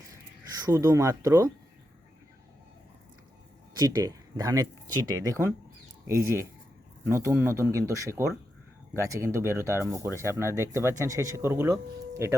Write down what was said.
শুধুমাত্র চিটে, ধানের চিটে। দেখুন এই যে নতুন নতুন কিন্তু শেকড় গাছে কিন্তু বেরোতে আরম্ভ করেছে, আপনারা দেখতে পাচ্ছেন সেই শেকড়গুলো। এটা।